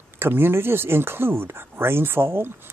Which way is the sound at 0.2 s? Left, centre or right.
Right.